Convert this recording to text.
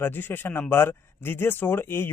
Registration number GJ 16 AU.